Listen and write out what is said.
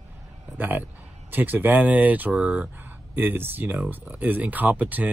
That takes advantage or is, you know, is incompetent.